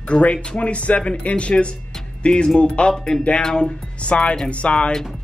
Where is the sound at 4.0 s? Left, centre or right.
Left.